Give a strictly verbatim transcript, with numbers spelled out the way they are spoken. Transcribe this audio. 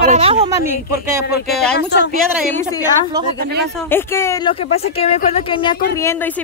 Para abajo, mami, porque, porque hay muchas piedras y hay muchas piedras flojas también. Es que lo que pasa es que me acuerdo que venía corriendo y se